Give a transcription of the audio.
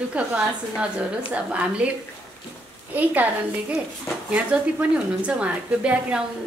दुःखको आँसु नझरोस्। अब हामीले यही कारणले के यहाँ जति पनि हुनुहुन्छ उहाँहरूको ब्याकग्राउन्ड।